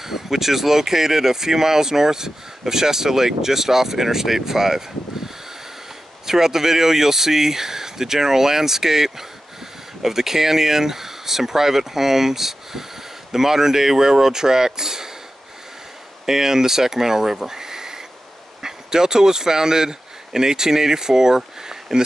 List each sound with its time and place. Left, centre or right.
0.0 s speech: centre
16.3 s speech: centre